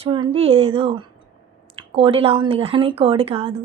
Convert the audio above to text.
చూడండి, ఏదో కోడిలా ఉంది కానీ కోడి కాదు.